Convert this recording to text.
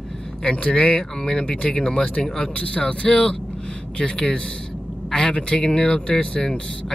And today I'm going to be taking the Mustang up to South Hill, just because I haven't taken it up there since I